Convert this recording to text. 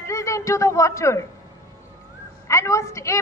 Into the water and was